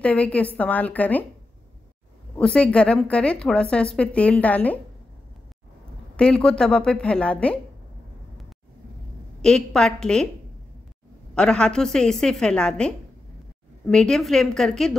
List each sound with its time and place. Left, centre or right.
0.0 s a woman's voice: centre
2.3 s a woman's voice: centre
6.1 s a woman's voice: centre
9.7 s a woman's voice: centre
11.3 s a woman's voice: centre